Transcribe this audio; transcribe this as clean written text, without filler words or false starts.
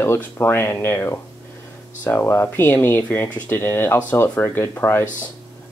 It looks brand new. So PM me if you're interested in it. I'll sell it for a good price.